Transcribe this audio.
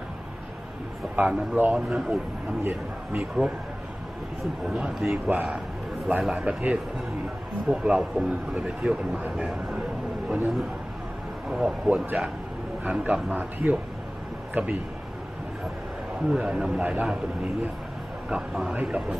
สปาน้ำร้อนน้ำอุ่นน้ำเย็นมีครบ ซึ่งผมว่าดีกว่าหลายๆประเทศที่พวกเราคงเคยไปเที่ยวกันมาแล้ว เพราะฉะนั้น ก็ควรจะหันกลับมาเที่ยว กระบี่ นะครับ เพื่อนำรายได้ตรงนี้เนี่ยกลับมาให้กับคน